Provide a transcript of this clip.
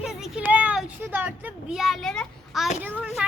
Herkes ikili veya üçlü dörtlü bir yerlere ayrılın.